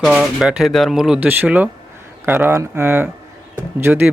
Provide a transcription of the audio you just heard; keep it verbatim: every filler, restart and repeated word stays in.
Battery দেওয়ার মূল উদ্দেশ্য হলো, কারণ যদি।